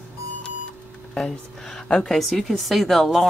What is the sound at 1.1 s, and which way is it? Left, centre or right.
A woman's voice, centre.